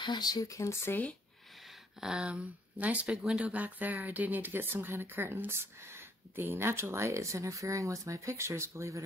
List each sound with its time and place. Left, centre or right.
0.0 s speech: left
2.0 s speech: centre
3.5 s speech: right